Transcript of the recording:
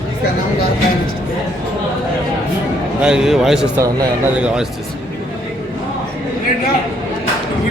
Voice ఇస్తాను అన్న, అన్న దగ్గర వాయిస్ తీసు.